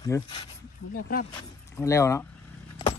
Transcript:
หมดแล้วครับ หมดแล้วเนาะ